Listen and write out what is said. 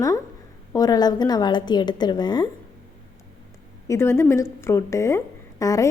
ஓரளவுக்கு நான் வளர்த்தி எடுத்துருவேன். இது வந்து மில்க் ஃப்ரூட்டு. நிறைய.